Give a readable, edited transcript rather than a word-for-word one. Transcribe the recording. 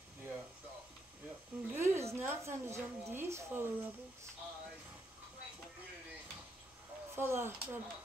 Yeah. Yep. Good, it's now time to jump these follow levels. Follow level.